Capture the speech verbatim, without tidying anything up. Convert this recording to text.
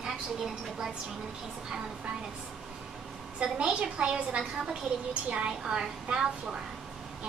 Actually get into the bloodstream in the case of pyelonephritis. So the major players of uncomplicated U T I are bowel flora.